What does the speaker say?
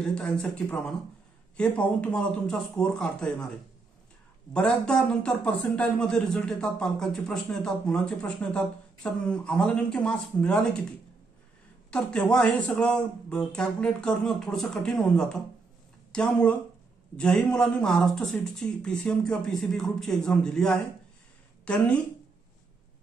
Answer कीप्रमाणे, हे पाहून तुम्हाला तुमचा स्कोअर काढता येणार आहे. बऱ्याचदा नंतर पर्सेंटाईलमध्ये रिझल्ट येतात, पालकांचे प्रश्न येतात, मुलांचे प्रश्न येतात, सर आम्हाला नेमके मार्क्स मिळाले किती? तर तेव्हा हे सगळं कॅल्क्युलेट करणं थोडंसं कठीण होऊन जातं. त्यामुळं ज्याही मुलांनी महाराष्ट्र सेटची PCM किंवा PCB ग्रुपची एक्झाम दिली आहे त्यांनी.